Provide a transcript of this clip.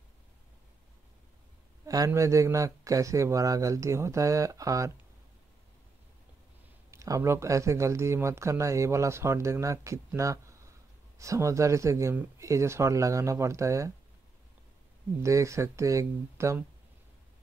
And में देखना कैसे बड़ा गलती होता है और आप लोग ऐसे गलती मत करना। ये वाला शॉट देखना कितना समझदारी से गेम ये जो शॉट लगाना पड़ता है, देख सकते हैं एकदम।